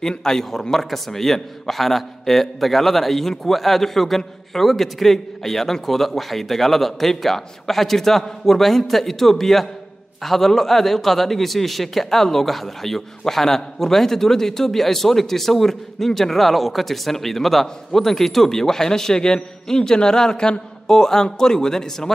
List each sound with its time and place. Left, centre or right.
0.2 s a man's voice: centre